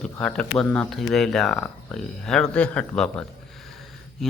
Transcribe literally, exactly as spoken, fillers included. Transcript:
ફાટક બંધ ના થઈ જાય એટલે આ ભાઈ હેડ દે હટ બાપા.